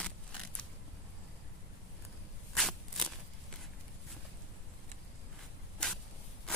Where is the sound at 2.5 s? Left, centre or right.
Centre.